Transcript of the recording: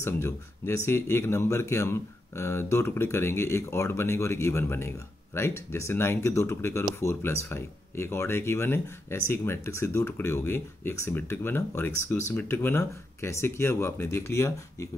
समझो, जैसे एक नंबर के हम दो टुकड़े करेंगे, एक ऑड बनेगा और एक इवन बनेगा, राइट। जैसे 9 के दो टुकड़े करो, 4 + 5, एक ऑड है एक इवन है। ऐसे एक मैट्रिक्स से दो टुकड़े हो गए, एक सिमेट्रिक बना और एक स्क्यू सिमेट्रिक बना। कैसे किया वो आपने देख लिया। ये।